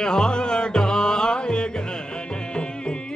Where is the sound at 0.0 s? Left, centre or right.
Left.